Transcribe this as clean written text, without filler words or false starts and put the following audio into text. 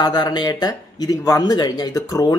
സാധാരണയായിട്ട് ഇത് വന്നു കഴിഞ്ഞാൽ ഇത് ക്രോണിക്.